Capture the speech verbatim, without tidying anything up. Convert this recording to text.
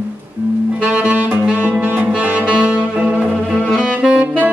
(no speech)